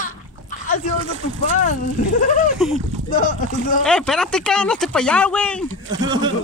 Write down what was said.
¡Ah, sí vamos a topar! No, no. Espérate, cabrón, no esté para allá, güey.